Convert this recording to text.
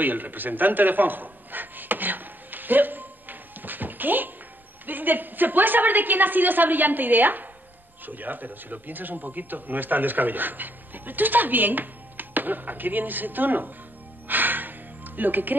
El representante de Juanjo. Pero, ¿qué? ¿Se puede saber de quién ha sido esa brillante idea? Suya, pero si lo piensas un poquito, no es tan descabellado. ¿Pero tú estás bien? Bueno, ¿a qué viene ese tono? Lo que creo.